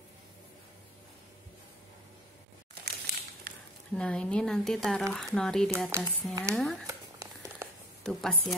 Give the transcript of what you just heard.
Nah, ini nanti taruh nori di atasnya. Tupas ya.